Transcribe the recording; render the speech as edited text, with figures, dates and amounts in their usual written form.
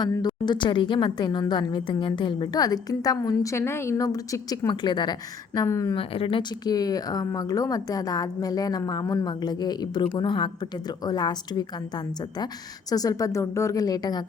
ಒಂದು ಚರಿಗೆ ಮತ್ತು ಇನ್ನೊಂದು ಅನ್ವಿತಂಗೆ ಅಂತ ಹೇಳ್ಬಿಟ್ಟು. ಅದಕ್ಕಿಂತ ಮುಂಚೆನೇ ಇನ್ನೊಬ್ರು ಚಿಕ್ಕ ಚಿಕ್ಕ ಮಕ್ಕಳಿದ್ದಾರೆ, ನಮ್ಮ ಎರಡನೇ ಚಿಕ್ಕಿ ಮಗಳು ಮತ್ತು ಅದಾದಮೇಲೆ ನಮ್ಮ ಮಾಮನ ಮಗಳಿಗೆ ಇಬ್ರಿಗೂ ಹಾಕ್ಬಿಟ್ಟಿದ್ರು ಲಾಸ್ಟ್ ವೀಕ್ ಅಂತ ಅನಿಸುತ್ತೆ. ಸೊ ಸ್ವಲ್ಪ ದೊಡ್ಡೋರಿಗೆ ಲೇಟಾಗಿ.